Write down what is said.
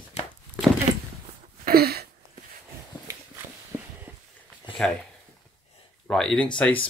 Okay. Right, you didn't say